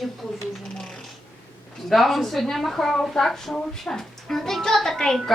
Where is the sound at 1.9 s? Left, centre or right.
Centre.